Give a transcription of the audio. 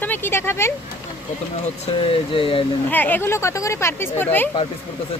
প্রথমে কি দেখাবেন? প্রথমে হচ্ছে এই যে আইলাইনার। হ্যাঁ, এগুলো কত করে পার পিস পড়বে? পার পিস পড়তেছে।